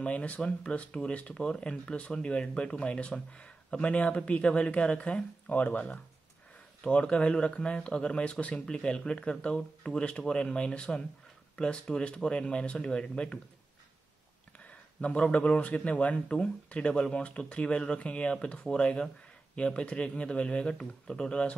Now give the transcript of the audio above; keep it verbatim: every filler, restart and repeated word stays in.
Minus one plus two raise to power n plus one divided by two minus one. अब मैंने यहाँ पे P का value क्या रखा है, ऑड वाला, तो ऑड का वैल्यू रखना है। तो अगर मैं इसको सिंपली कैलकुलेट करता हूँ, two raise to power n minus one plus two raise to power n minus one divided by two. Number of double bonds कितने, one two three double bonds, तो थ्री वैल्यू रखेंगे यहाँ पे तो four आएगा, यहाँ पे three रखेंगे तो वैल्यू आएगा टू, तो टोटल।